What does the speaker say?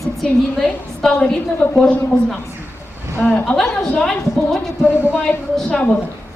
Місяців війни стали рідними кожному з нас. Але, на жаль, в полоні перебувають не лише вони.